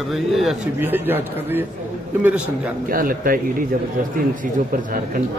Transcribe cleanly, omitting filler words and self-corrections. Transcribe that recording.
कर रही है या सीबीआई जांच कर रही है, ये मेरे संज्ञान में। क्या लगता है ईडी जबरदस्ती इन चीजों पर झारखंड?